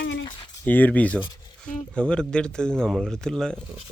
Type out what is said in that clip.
ഈ ഒരു പീസോ അത് വെറുതെ എടുത്തത്, നമ്മളെ അടുത്തുള്ള.